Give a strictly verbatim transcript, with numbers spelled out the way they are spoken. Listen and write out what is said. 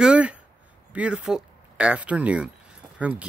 Good, beautiful afternoon from